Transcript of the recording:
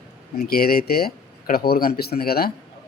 మనకి ఏదైతే ఇక్కడ హోల్ కనిపిస్తుంది కదా.